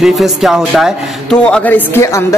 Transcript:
Three phase क्या होता है। तो अगर इसके अंदर